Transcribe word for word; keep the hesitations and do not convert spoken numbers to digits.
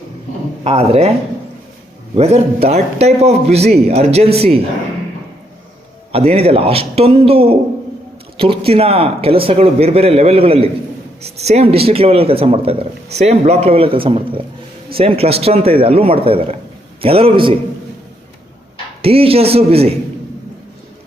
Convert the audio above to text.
ಆದರೆ whether that type of busy urgency ಅದೇನಿದೆಯಲ್ಲ, ಅಷ್ಟೊಂದು ತುರ್ತಿನ ಕೆಲಸಗಳು ಬೇರೆ ಬೇರೆ ಲೆವೆಲ್ಗಳಲ್ಲಿ, ಸೇಮ್ ಡಿಸ್ಟ್ರಿಕ್ಟ್ ಲೆವೆಲಲ್ಲಿ ಕೆಲಸ ಮಾಡ್ತಾ ಇದ್ದಾರೆ, ಸೇಮ್ ಬ್ಲಾಕ್ ಲೆವೆಲಲ್ಲಿ ಕೆಲಸ ಮಾಡ್ತಾಯಿದ್ದಾರೆ, ಸೇಮ್ ಕ್ಲಸ್ಟರ್ ಅಂತ ಇದೆ, ಅಲ್ಲೂ ಮಾಡ್ತಾ ಇದ್ದಾರೆ. ಎಲ್ಲರೂ ಬಿಸಿ, ಟೀಚರ್ಸು ಬಿಸಿ.